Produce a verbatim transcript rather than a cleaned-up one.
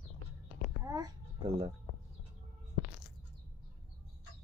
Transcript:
ल।